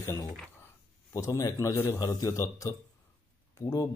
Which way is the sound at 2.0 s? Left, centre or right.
Left.